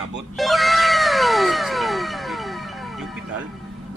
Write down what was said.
Abot. Yung pedal.